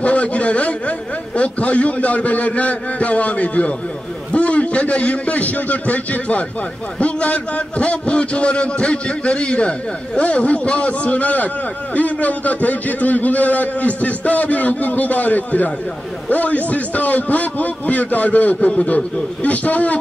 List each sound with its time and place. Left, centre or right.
0.0 s a man's voice: left